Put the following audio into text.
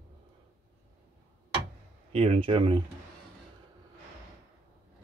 Here in Germany.